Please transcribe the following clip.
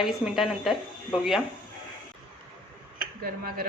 20 मिनिटानंतर बघूया. गरमागरम.